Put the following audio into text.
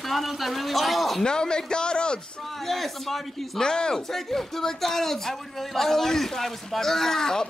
McDonald's, I really like. No McDonald's! Yes! Some barbecue sauce. No! Take you to McDonald's! I would really like a large fry with some barbecue sauce. Oh,